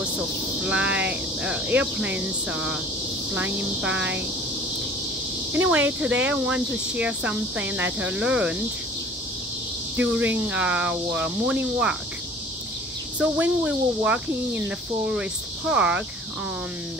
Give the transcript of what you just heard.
Also airplanes are flying by. Anyway, today I want to share something that I learned during our morning walk. So when we were walking in the forest park on